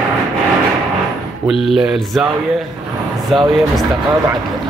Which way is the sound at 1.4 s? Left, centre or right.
Centre.